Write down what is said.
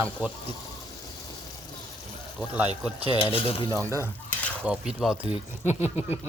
ามกดไลค์กดแชร์ให้เด้อพี่น้องเด้อ เว้าผิดเว้าถูก